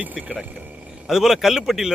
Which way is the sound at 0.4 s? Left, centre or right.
Right.